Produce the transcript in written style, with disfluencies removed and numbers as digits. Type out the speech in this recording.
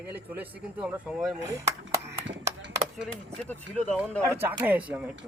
গেলে চলে এসেছি কিন্তু আমরা সময়ের মোড়ে। অ্যাকচুয়ালি ইচ্ছে তো ছিল দাওয়ান দেওয়ার। চা খাই আসি আমি একটু।